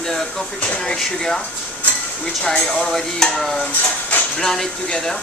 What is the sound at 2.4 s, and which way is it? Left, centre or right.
Speech, centre.